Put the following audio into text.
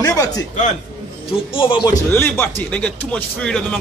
Liberty. Gone. To over much liberty. They get too much freedom.